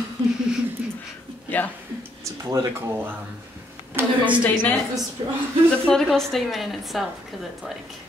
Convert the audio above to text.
Yeah. It's a political, Political statement. It's a political statement in itself, because it's like.